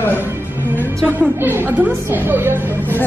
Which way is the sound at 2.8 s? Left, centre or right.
Left.